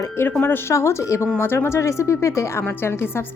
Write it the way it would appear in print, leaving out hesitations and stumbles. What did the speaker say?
এরকম আরও সহজ এবং মজার মজার রেসিপি পেতে আমার চ্যানেলটি সাবস্ক্রাইব।